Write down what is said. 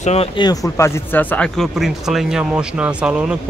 Eng full pozitsiyasi, aquaprint qilingan mashina saloni.